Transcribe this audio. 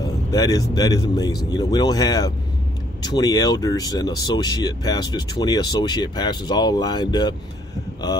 That is amazing. You know, we don't have 20 elders and associate pastors, 20 associate pastors all lined up.